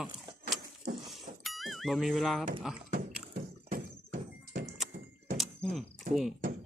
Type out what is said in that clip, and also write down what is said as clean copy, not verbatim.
บ่มีเวลาครับอ่ะ กุ้ง